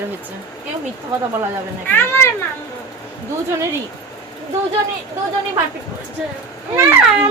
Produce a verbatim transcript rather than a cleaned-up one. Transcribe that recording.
হয়েছে, কেউ মিথ্যা কথা বলা যাবে না এখানে। আমার মামা। দুজনেরই, দুজনই দুজনই মারপিট করেছে। না।